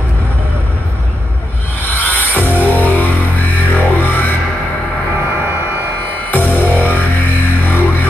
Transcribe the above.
(no speech)